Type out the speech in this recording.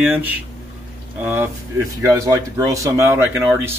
Inch. If you guys like to grow some out, I can already